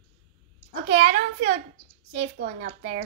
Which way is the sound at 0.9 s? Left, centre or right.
Right.